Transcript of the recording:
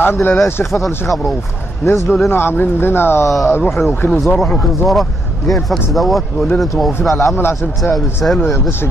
عندي لا الشيخ فتحي ولا الشيخ عبد الرؤوف، نزلوا لنا وعاملين لنا روح لوكيل وزارة، روح لوكيل وزارة. جه الفاكس دوت بيقول لنا انتوا موقوفين على العمل عشان بتسهلوا الغش.